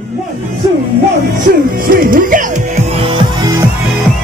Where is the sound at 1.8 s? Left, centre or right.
Right.